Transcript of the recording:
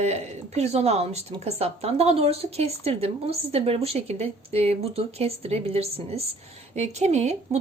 Pirzola almıştım kasaptan. Daha doğrusu kestirdim. Bunu siz de böyle bu şekilde budu kestirebilirsiniz. Kemiği.